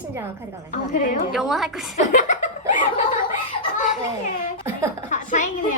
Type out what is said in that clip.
신장한 카드가 많아요. 아, 그래요? 영원 할 것이다. 네. 다행이네요.